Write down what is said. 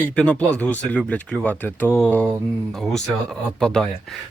І пінопласт гуси люблять клювати, то гуси відпадає.